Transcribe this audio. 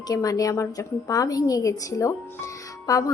মানে আমার যখন পা ভেঙে গেছিলো, পা।